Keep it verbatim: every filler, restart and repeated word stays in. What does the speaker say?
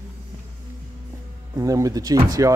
And then with the G T I,